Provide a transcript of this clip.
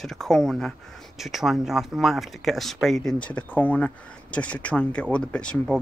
To the corner to try and, I might have to get a spade into the corner just to try and get all the bits and bobs.